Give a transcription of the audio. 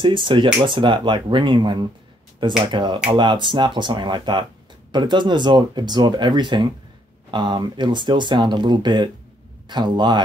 So you get less of that like ringing when there's like a loud snap or something like that. But it doesn't absorb everything. It'll still sound a little bit kind of live.